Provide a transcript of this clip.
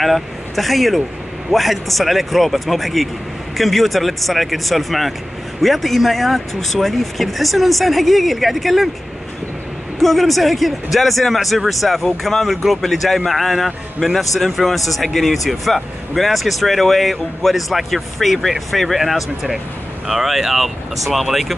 على تخيلوا واحد يتصل عليك روبوت ما هو بحقيقي، كمبيوتر اللي اتصل عليك يقعد يسولف معاك ويعطي ايماءات وسواليف كذا، تحس انه إنسان حقيقي اللي قاعد يكلمك. جوجل مسوي كذا. جالس هنا مع سوبر ساف وكمان ال group اللي جاي معانا من نفس ال influencers حقين يوتيوب. ف I'm gonna ask you straight away, what is like your favorite favorite announcement today? All right, assalamu alaikum.